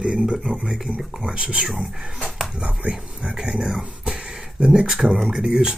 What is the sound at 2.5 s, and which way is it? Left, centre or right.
Speech, right.